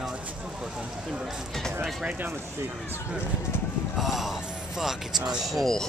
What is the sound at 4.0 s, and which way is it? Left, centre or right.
Speech, centre.